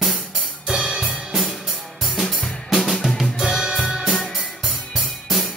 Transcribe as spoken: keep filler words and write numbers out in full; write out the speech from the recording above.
(no speech)